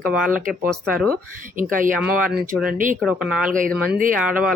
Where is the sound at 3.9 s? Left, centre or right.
Right.